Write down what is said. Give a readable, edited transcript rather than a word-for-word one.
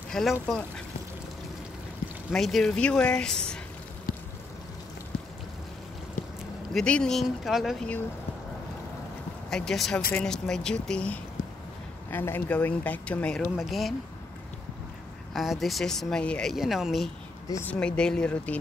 Hello po, my dear viewers. Good evening to all of you. I just have finished my duty and I'm going back to my room again. This is my, you know me, this is my daily routine.